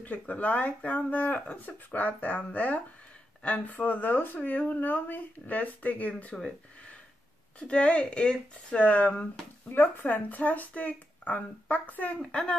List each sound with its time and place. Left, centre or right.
0.0 s speech: left
7.5 s speech: centre
12.2 s speech: centre